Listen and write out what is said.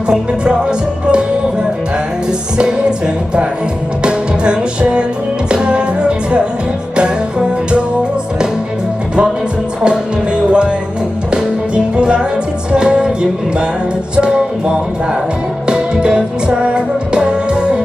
คงเป็นเพราะฉันกลัวว่าอาจจะเสียเธอไป ทั้งฉันถามเธอแต่ความรู้สึก ล้นจนทนไม่ไหว ยิ่งเวลาที่เธอยิ้มมาและจ้องมองตา ยิ่งเกิดคำถามมา